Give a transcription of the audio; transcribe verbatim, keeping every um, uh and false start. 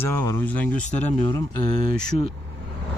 Var, o yüzden gösteremiyorum. Ee, şu.